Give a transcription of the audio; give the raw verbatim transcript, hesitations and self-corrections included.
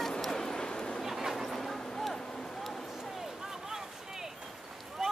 Yeah. Wall of shame. Oh, wall of shame.